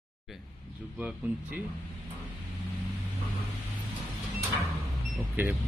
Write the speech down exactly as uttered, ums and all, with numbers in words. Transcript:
Oke, coba kunci. Oke.